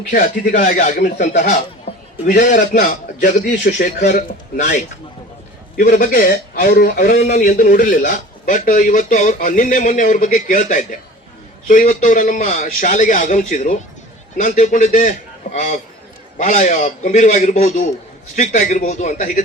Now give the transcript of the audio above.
ಮುಖ್ಯ ಅತಿಥಿಗಳಾಗಿ ಆಗಮಿಸಿದಂತಹ ವಿಜಯರತ್ನ ಜಗದೀಶ್ ಶೇಖರ್ ನಾಯ್ಕ್ ಇವರ ಬಗ್ಗೆ ಅವರನ್ನು ನಾನು ಎಂದೂ ನೋಡಿರ್ಲಿಲ್ಲ. ಬಟ್ ಇವತ್ತು ಅವರು ನಿನ್ನೆ ಮೊನ್ನೆ ಅವ್ರ ಬಗ್ಗೆ ಕೇಳ್ತಾ ಇದ್ದೆ. ಸೊ ಇವತ್ತು ಅವರು ನಮ್ಮ ಶಾಲೆಗೆ ಆಗಮಿಸಿದ್ರು. ನಾನು ತಿಳ್ಕೊಂಡಿದ್ದೆ ಬಹಳ ಗಂಭೀರವಾಗಿರಬಹುದು, ಸ್ಟ್ರಿಕ್ಟ್ ಆಗಿರಬಹುದು ಅಂತ. ಹೀಗೆ.